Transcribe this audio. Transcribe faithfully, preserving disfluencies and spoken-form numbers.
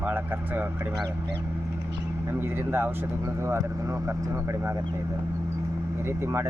ಭಾಳ ಖರ್ಚು ಕಡಿಮೆ ಆಗುತ್ತೆ ನಮ್ಗೆ. ಇದರಿಂದ ಔಷಧಿಗಳದ್ದು ಅದ್ರದ್ದು ಖರ್ಚು ಕಡಿಮೆ ಆಗುತ್ತೆ. ಇದು ಈ ರೀತಿ ಮಾಡಿ.